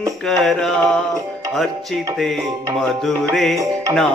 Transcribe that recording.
Shankara ಅರ್ಚಿತೆ Madurai.